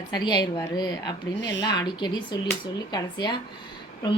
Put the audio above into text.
சரியாயிருவார் அப்படின்னு எல்லாம் அடிக்கடி சொல்லி சொல்லி கடைசியாக ரொம்ப.